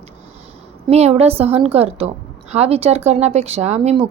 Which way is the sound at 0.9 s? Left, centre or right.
Right.